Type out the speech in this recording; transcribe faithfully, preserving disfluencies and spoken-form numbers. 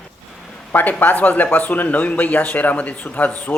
पहाटे पाच वाजल्यापासून नवी मुंबई या शहरामध्ये सुद्धा जोर.